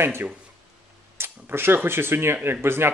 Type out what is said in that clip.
Про що я хочу сьогодні якби зняти.